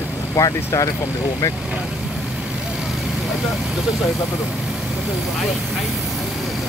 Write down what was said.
Bartley started from the home.